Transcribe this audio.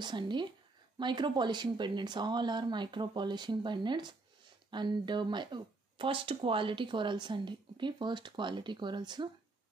అండి. Micro polishing pendants, all are micro polishing pendants and my first quality corals అండి. Okay, first quality corals.